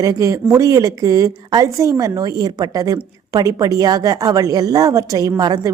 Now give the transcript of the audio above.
பிறகு முரியலுக்கு அல்சைமர் நோய் ஏற்பட்டது. படிப்படியாக அவள் எல்லாவற்றையும் மறந்து.